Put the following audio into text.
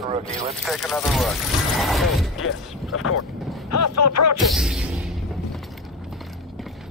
Rookie, let's take another look. Oh, yes, of course. Hostile approaching!